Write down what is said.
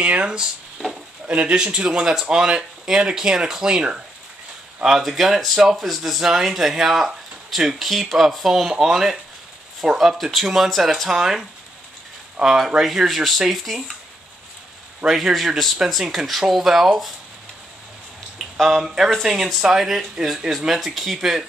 Cans, in addition to the one that's on it, and a can of cleaner. The gun itself is designed to keep foam on it for up to 2 months at a time. Right here's your safety. Right here's your dispensing control valve. Everything inside it is meant to keep it